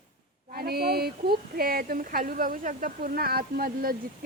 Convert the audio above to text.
आणि खूप हे आहे, तुम्ही खाली बघू शकता पूर्ण आतमधलं जितके.